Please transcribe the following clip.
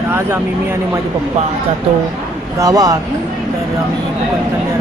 आज आम्ही, मी आणि माझे पप्पा जातो गावाक. तर आम्ही कोकण कन्या.